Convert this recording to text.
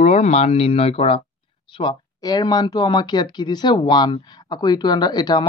মান নিৰ্ণয় কৰা। চোৱা, এৰ মানটো আমাক ইয়াত কি দিছে? 1। আকৌ এইটো এটা।